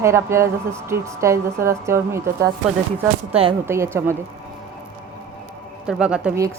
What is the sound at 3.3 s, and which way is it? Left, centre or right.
Speech, right.